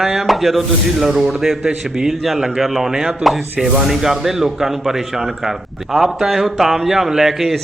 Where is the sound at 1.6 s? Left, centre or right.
Centre.